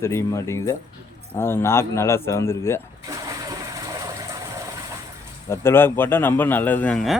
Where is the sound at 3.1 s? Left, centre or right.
Centre.